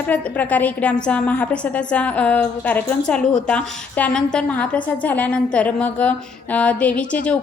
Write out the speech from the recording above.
प्रकारे इकडे आमचा महाप्रसादाचा कार्यक्रम चालू होता. त्यानंतर महाप्रसाद झाल्यानंतर मग देवीचे जे.